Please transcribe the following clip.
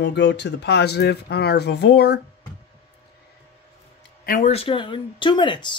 We'll go to the positive on our Vevor. And we're just going to, 2 minutes.